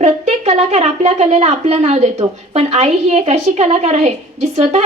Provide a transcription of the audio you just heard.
प्रत्येक कलाकार आपल्या कलेला आपलं नाव देतो, पण आई ही एक अशी कलाकार आहे जी स्वतः.